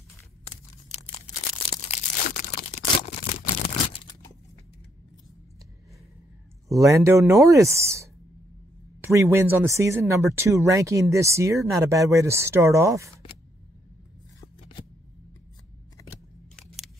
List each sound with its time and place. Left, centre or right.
0.5 s tearing: left
1.9 s a sound: left
6.7 s speech: centre
14.4 s shuffling cards: centre